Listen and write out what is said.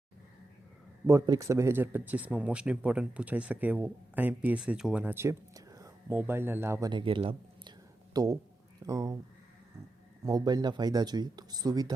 Board પરીક્ષા 2025માં most important પૂછાઈ શકે એવો આઈએમપીએસએ જોવાના છે. મોબાઈલના લાભ અને ગેરલાભ. તો મોબાઈલના ફાયદા જોઈએ તો સુવિધા.